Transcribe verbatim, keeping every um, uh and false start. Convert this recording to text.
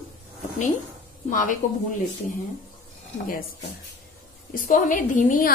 अपनी मावे को भून लेते हैं गैस पर। इसको हमें धीमी।